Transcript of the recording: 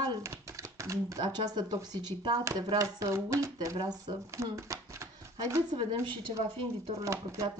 Din această toxicitate, vrea să uite, vrea să... Haideți să vedem și ce va fi în viitorul apropiat.